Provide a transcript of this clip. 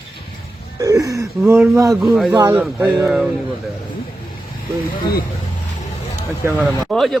মোর মা খুব ভালো। ওই যে।